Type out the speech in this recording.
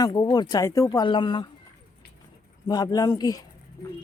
গোবর চাইতেও পারলাম না, ভাবলাম কি।